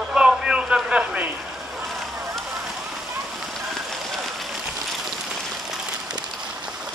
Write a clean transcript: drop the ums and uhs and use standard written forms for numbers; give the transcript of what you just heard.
Blauw Biels en Vesme.